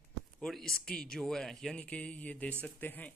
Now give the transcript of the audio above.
और इसकी जो है यानी कि ये देख सकते हैं।